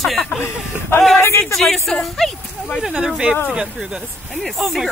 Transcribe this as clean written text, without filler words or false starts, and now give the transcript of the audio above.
Oh, G is so hype. I need another vape to get through this. I need a cigarette.